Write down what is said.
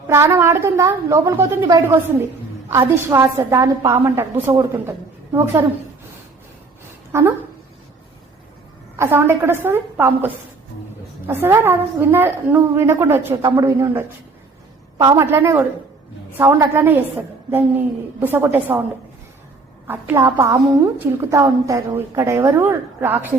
ప్రాణం ఆడుతుందా? లోపలికి పోతుంది, బయటకు వస్తుంది. అది శ్వాస. దాన్ని పాము అంటారు, బుస కొడుతుంటది. నువ్వు ఒకసారి అను, ఆ సౌండ్ ఎక్కడ వస్తుంది? పాముకు వస్తుంది. వస్తుందా రాదా? విన్నా, నువ్వు వినకుండా వచ్చు, తమ్ముడు విని ఉండొచ్చు. పాము అట్లానే కొడు, సౌండ్ అట్లానే చేస్తుంది, దాన్ని బుస కొట్టే సౌండ్. అట్లా పాము చిలుకుతా ఉంటారు. ఇక్కడ ఎవరు? రాక్షసు.